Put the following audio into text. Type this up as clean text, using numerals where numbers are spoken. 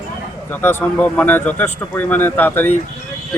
যথাসম্ভব মানে যথেষ্ট পরিমাণে তাড়াতাড়ি।